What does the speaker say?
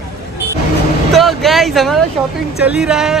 तो गाइस हमारा शॉपिंग चल ही रहा है।